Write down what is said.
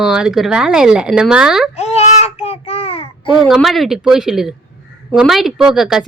அதுக்கு ஒரு வேலை இல்லை. என்னம்மா? ஓ, உங்கள் அம்மா வீட்டுக்கு போய் சொல்லிடு. உங்கள் அம்மா வீட்டுக்கு போ காக்கா.